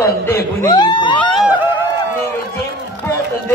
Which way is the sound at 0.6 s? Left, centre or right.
Centre.